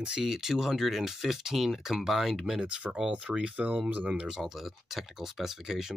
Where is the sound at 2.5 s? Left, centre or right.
Centre.